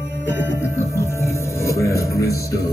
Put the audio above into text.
Rare Cristo.